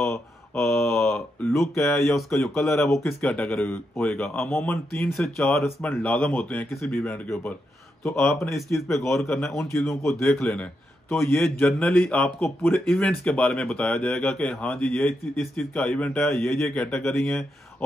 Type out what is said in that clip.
Look है या उसका जो कलर है वो किस कैटेगरी होएगा। अमूमन 3 से 4 रिस्टबैंड लाज़म होते हैं किसी भी इवेंट के ऊपर, तो आपने इस चीज़ पे गौर करना है, उन चीज़ों को देख लेना है। तो ये जनरली आपको पूरे इवेंट्स के बारे में बताया जाएगा कि हाँ जी ये इस चीज़ का इवेंट है, ये कैटेगरी है।